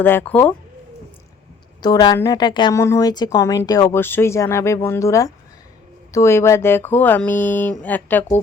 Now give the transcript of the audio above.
দেখো, তো রান্নাটা কেমন হয়েছে কমেন্টে অবশ্যই জানাবে বন্ধুরা। তো এবার দেখো আমি একটা।